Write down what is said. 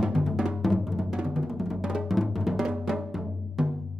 (no speech)